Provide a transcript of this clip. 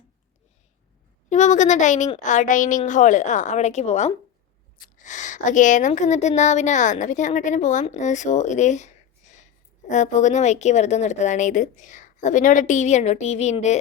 ഇനിയിപ്പോൾ നമുക്കിന്ന് dining hall അവിടേക്ക് പോവാം. ഓക്കെ, നമുക്ക് എന്നിട്ട് എന്നാൽ പിന്നെ അങ്ങോട്ട് തന്നെ പോവാം. സോ ഇത് പോകുന്ന വഴിക്ക് വെറുതെ ഒന്ന് എടുത്തതാണ് ഇത്. പിന്നെ ഇവിടെ TV ഉണ്ടോ? TV ഉണ്ട്.